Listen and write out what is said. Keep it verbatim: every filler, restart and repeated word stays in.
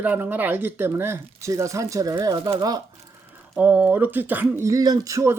걸 알기 때문에 제가 산채를 해하다가 어 이렇게 한 일 년 키워서.